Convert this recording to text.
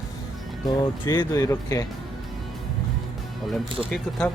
또 뒤에도 이렇게 램프도 깨끗하고.